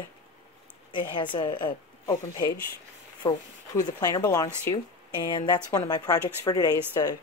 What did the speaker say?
It has a open page for who the planner belongs to, and that's one of my projects for today, is to